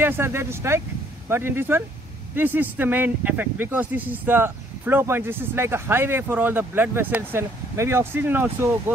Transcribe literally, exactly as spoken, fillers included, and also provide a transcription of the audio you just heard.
Areas are there to strike, but in this one, this is the main effect because this is the flow point. This is like a highway for all the blood vessels, and maybe oxygen also goes.